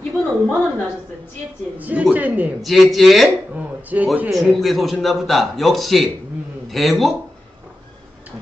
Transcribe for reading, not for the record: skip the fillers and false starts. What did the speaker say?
이분은 5만 원이나 하셨어요. 찌에찌에. 누구? 지혜님. 찌에찌? 어, 지혜찌. 중국에서 오셨나 보다. 역시 대구?